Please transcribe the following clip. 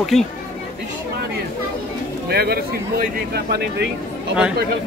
Pouquinho. Ixi Maria. Mas agora cismou aí de entrar pra dentro aí. Ó, o